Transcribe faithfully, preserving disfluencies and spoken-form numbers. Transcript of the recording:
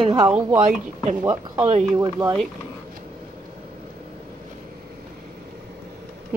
And how wide and what color you would like.